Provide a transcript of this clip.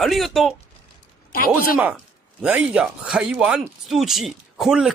อาริกาโต โอเซมาไอ้ยาไขหวานซูชิคนละ